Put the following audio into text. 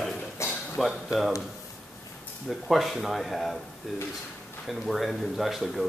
But the question I have is, and where engines actually go